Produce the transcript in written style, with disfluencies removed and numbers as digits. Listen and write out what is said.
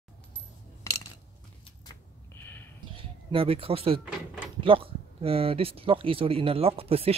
Now because the lock, this lock is already in a lock position.